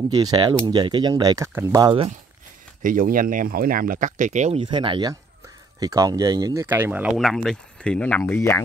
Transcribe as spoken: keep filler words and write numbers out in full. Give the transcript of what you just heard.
Cũng chia sẻ luôn về cái vấn đề cắt cành bơ á. Thì dụ như anh em hỏi Nam là cắt cây kéo như thế này á, thì còn về những cái cây mà lâu năm đi thì nó nằm bị dạng.